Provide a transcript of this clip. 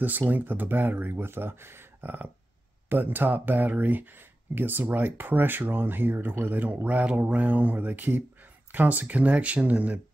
This length of a battery with a button top battery gets the right pressure on here to where they don't rattle around, where they keep constant connection, and the